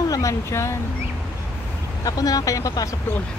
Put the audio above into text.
Laman dyan. Ako na lang kaya papasok doon.